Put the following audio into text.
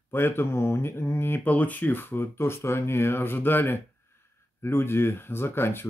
Поэтому, не получив то, что они ожидали, люди заканчивают.